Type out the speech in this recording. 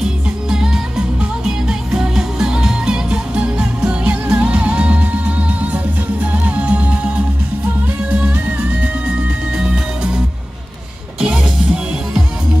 이제 나만 보게 될 거야. 너를 줬던 걸 거야. 너 점점 더 fall in love.